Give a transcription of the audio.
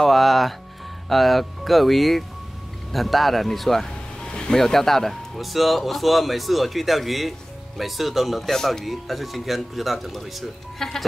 啊，个鱼很大的，你说没有钓到的。我说每次我去钓鱼，每次都能钓到鱼，但是今天不知道怎么回事。